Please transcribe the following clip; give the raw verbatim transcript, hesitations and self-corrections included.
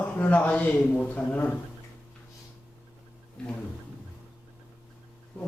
흘러나가지 못하면은 뭐.